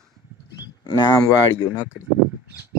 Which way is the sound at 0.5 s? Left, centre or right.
Left.